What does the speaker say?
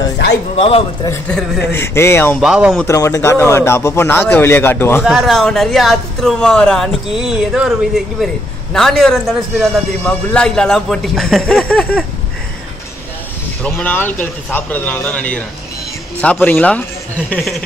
சாய் பாபா முத்திரை காட்டுறாரு. ஏய், அவன் பாபா முத்திரை மட்டும் காட்ட மாட்டான், அப்பப்போ நாக்க வெளியே காட்டுவான். வேற அவன் நிறைய அத்துருவமா வரான். அன்னைக்கு ஏதோ ஒரு இது இங்க பேரு நானே ஒரு தனுஷ் பேர் வந்தான் தெரியுமா, குல்லா கில்லாலாம் போட்டுக்கிட்டு. ரொம்ப நாள் கழிச்சு சாப்பிட்றதுனால தான் நினைக்கிறேன். சாப்பிட்றீங்களா?